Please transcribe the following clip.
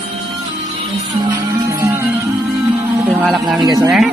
Ito yung alak namin, guys. Eh?